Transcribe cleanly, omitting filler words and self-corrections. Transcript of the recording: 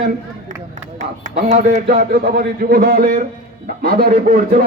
বাংলাদেশ জাতীয়তাবাদী যুব দলের মাদারীপুর জেলা।